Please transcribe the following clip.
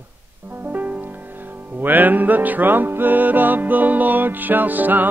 When the trumpet of the Lord shall sound.